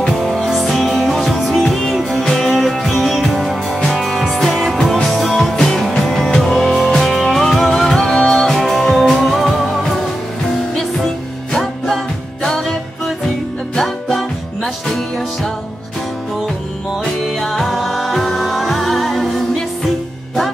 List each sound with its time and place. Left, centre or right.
0.2 s music: centre
12.4 s music: centre
17.4 s music: centre